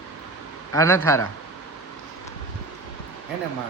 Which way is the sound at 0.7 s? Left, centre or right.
Centre.